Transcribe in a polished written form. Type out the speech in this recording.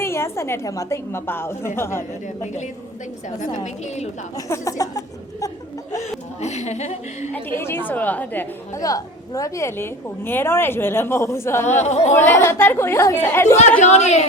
ရမ်းဆန်တဲ့ထဲမှာတိတ်မပါဘူး။ ဟုတ်တယ်မိန်းကလေးတိတ်မဆန်ဒါပေမဲ့မိန်းကလေးလိုလှပါချစ်စရာ Anti aging ဆိုတော့ဟုတ်တယ်အဲ့တော့လွဲပြည့်လေဟိုငယ်တော့တဲ့ရွယ်လည်းမဟုတ်ဘူးဆိုတော့ဟိုလည်းအသက်ကိုရောက်ဆို သူကပြောနေ။